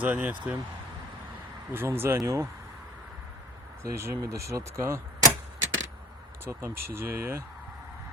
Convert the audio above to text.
W tym urządzeniu. Zajrzymy do środka, co tam się dzieje.